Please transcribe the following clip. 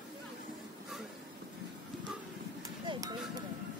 Дай поиграй.